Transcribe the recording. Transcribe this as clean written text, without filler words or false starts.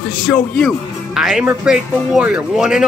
To show you, I am a faithful warrior, one and